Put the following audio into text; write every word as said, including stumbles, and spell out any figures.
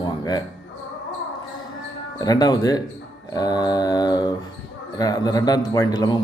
வாங்க. ரெண்டாவது, அந்த ரெண்டாவது பாயிண்ட் இல்லாமல்.